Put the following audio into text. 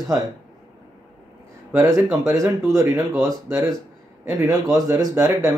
High. Whereas in comparison to the renal cause, there is direct damage.